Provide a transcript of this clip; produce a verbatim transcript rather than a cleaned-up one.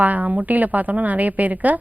முட்டியில் பார்த்தோம்னா நிறைய பேருக்கு.